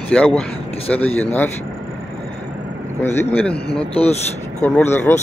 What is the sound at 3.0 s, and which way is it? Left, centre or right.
Speech, centre.